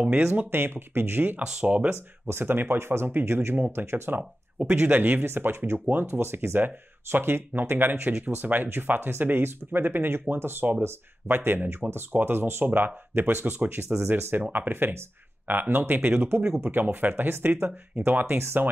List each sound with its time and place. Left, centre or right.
0.0 s speech: right
0.3 s speech: right
1.4 s speech: centre
1.7 s speech: right
2.4 s speech: right
4.8 s speech: right
5.2 s speech: right
10.8 s speech: right
13.8 s speech: right